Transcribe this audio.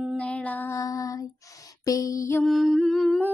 പെയ്യും.